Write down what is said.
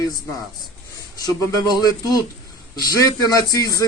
Із нас, щоб ми могли тут жити на цій землі.